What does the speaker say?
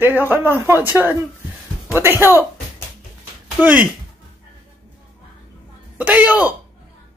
Mateo kay mama dyan. Mateo! Uy! Mateo!